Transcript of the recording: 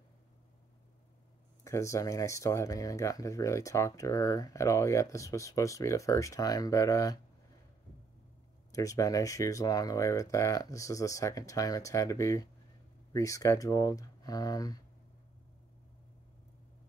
Because, I mean, I still haven't even gotten to really talk to her at all yet. This was supposed to be the first time, but there's been issues along the way with that. This is the second time it's had to be rescheduled.